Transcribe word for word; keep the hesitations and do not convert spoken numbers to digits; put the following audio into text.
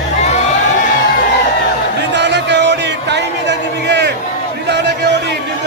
ನಿಧಾನಕ್ಕೆ ಓಡಿ, ಟೈಮ್ ಇದೆ ನಿಮಗೆ, ನಿಧಾನಕ್ಕೆ ಓಡಿ. ನಿಮ್ದು.